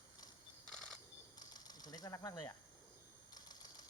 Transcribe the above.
ไอ้ตัวเล็กน่ารักมากเลยอ่ะ